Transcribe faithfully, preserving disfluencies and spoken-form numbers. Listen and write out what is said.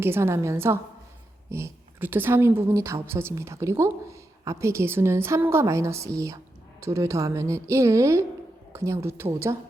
계산하면서 예, 루트 삼인 부분이 다 없어집니다. 그리고 앞에 계수는 삼과 마이너스 이예요. 둘을 더하면은 일, 그냥 루트 오죠.